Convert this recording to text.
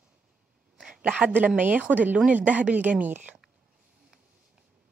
لحد لما ياخد اللون الذهبي الجميل.